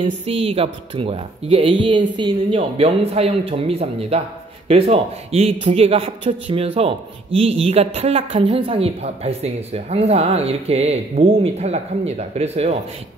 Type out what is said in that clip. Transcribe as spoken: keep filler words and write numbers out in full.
ance가 붙은 거야. 이게 에이엔씨는요, 명사형 접미사입니다. 그래서 이 두 개가 합쳐지면서 이 이가 탈락한 현상이 바, 발생했어요. 항상 이렇게 모음이 탈락합니다. 그래서요.